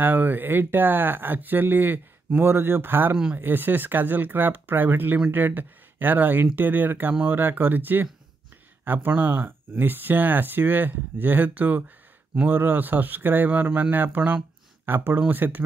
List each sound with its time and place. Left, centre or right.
0.0 s speech: right